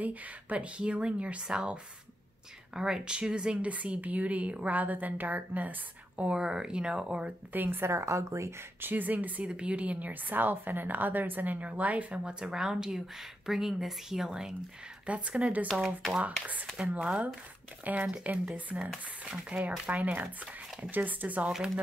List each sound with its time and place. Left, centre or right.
0.0 s speech: right
3.6 s a woman's voice: right
6.4 s speech: centre
7.5 s a woman's voice: right
8.8 s a woman's voice: right
9.5 s a woman's voice: right
12.3 s speech: centre
15.0 s speech: right
17.9 s a woman's voice: right